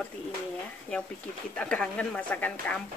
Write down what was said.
Seperti ini ya, yang bikin kita kangen masakan kampung.